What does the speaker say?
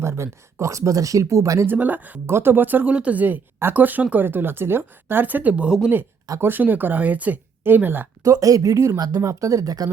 পারবেন। কক্সবাজার শিল্প ও বাণিজ্য মেলা গত বছরগুলোতে যে আকর্ষণ করে তোলা ছিল, তার সাথে বহুগুণে আকর্ষণীয় করা হয়েছে এই মেলা। তো এই ভিডিওর মাধ্যমে আপনাদের দেখানো।